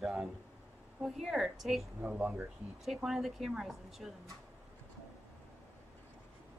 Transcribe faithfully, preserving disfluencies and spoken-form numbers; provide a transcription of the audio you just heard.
Done. Well, here, take There's no longer heat. Take one of the cameras and show them.